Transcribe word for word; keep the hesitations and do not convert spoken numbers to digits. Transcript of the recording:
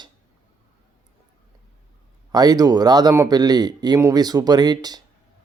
ఐదు రాధమ్మ పెళ్ళి, ఈ movie super hit.